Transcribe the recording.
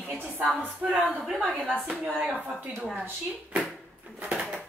Che ci stavamo spoilerando prima che la signora che ha fatto i dolci.